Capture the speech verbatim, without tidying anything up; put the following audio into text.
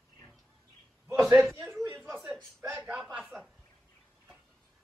Você tinha juízo, você pegar, passar.